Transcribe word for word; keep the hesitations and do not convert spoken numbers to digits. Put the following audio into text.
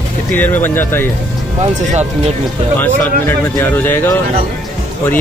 कितनी देर में बन जाता है ये? पाँच से सात मिनट में तैयार। पाँच सात मिनट में तैयार हो जाएगा। और ये।